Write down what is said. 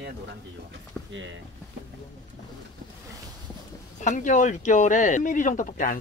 노란 게 유황. 예. 3개월, 6개월에 10mm 정도밖에 안.